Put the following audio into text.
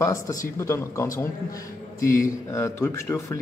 Da sieht man dann ganz unten die Trübstoffe.